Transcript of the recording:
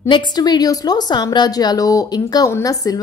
next వీడియోస్లో సామ్రాజ్యాలో ఇంకా ఉన్న సిల్వర్